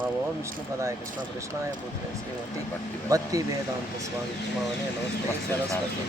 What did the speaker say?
ఓం విష్ణుపదాయ కృష్ణ కృష్ణాయ భూతలే శ్రీమతి భక్తి వేదాంత స్వామి కుమావనే నమస్తే సరస్వతి.